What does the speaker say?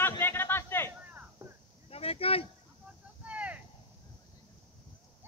Tabe kai.